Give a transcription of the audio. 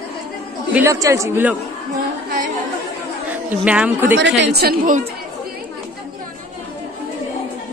Blog ଚାଲିଛି, blog. ମ୍ୟାମକୁ ଦେଖିବା। Tension ବହୁତ।